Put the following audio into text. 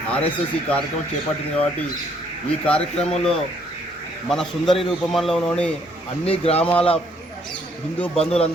RSS ఈ కార్యక్రమం చేపట్టింది కాబట్టి ఈ కార్యక్రమంలో మన సుందరి ఉపమండలంలోని అన్ని గ్రామాల హిందూ బంధువులందరూ.